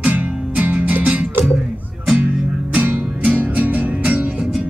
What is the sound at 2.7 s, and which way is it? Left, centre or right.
Music, right.